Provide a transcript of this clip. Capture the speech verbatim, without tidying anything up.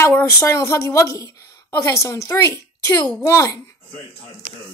Now we're starting with Huggy Wuggy. Okay, so in three, two, one.